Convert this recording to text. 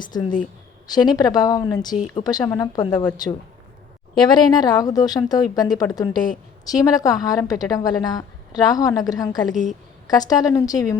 ఇస్తుంది. శని ప్రభావం నుంచి ఉపశమనం పొందవచ్చు. ఎవరైనా రాహు దోషంతో ఇబ్బంది పడుతుంటే చీమలకు ఆహారం పెట్టడం వలన రాహు అనుగ్రహం కలిగి కష్టాల నుంచి.